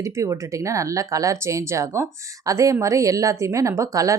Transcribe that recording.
திருப்பி விட்டுட்டிங்கன்னா நல்லா கலர் சேஞ்ச் ஆகும். அதே மாதிரி எல்லாத்தையுமே நம்ம கலர்.